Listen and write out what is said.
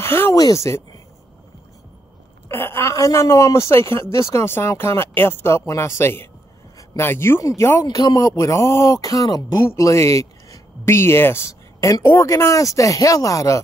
How is it? And I know I'm going to say this going to sound kind of effed up when I say it. Now, y'all can come up with all kind of bootleg BS and organize the hell out of